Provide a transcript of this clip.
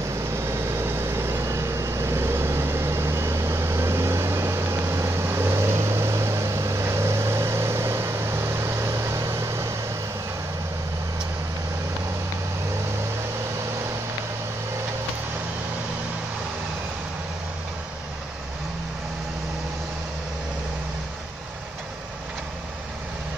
(no speech)